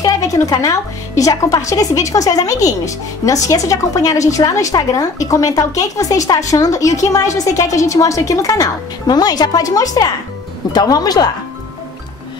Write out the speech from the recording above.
Inscreve aqui no canal e já compartilha esse vídeo com seus amiguinhos. Não se esqueça de acompanhar a gente lá no Instagram e comentar o que você está achando e o que mais você quer que a gente mostre aqui no canal. Mamãe, já pode mostrar. Então vamos lá.